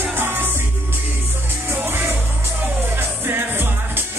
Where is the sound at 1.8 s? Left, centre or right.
Right.